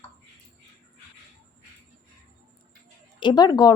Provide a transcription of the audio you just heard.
এবার গরম।